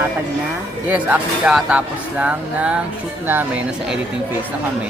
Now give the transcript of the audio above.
Tag na. Yes, actually kakatapos lang ng shoot namin. Nasa editing phase na kami.